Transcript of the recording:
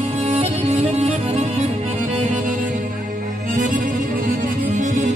(no speech)